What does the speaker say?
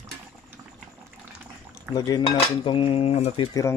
Lagay na natin tong natitirang